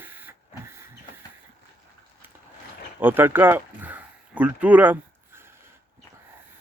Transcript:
Отака культура.